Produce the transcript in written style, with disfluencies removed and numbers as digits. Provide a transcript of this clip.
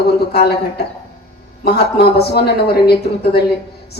ಒಂದು ಕಾಲಘಟ್ಟ. ಮಹಾತ್ಮ ಬಸವಣ್ಣನವರ ನೇತೃತ್ವದಲ್ಲಿ.